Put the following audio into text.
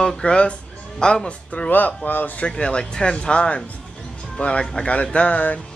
Gross. I almost threw up while I was drinking it like 10 times. But I got it done.